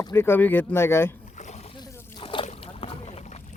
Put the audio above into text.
आपली कमी घेत नाही काय.